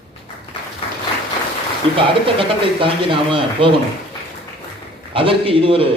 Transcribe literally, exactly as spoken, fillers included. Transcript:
இப்ப அடுத்த கட்டத்தை தாங்கி நாம போகணும். அதற்கு இது ஒரு.